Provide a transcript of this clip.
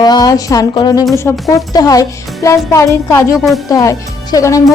স্নান করানো এগুলো সব করতে হয়, প্লাস বাড়ির কাজও করতে হয়। সেখানে আমি।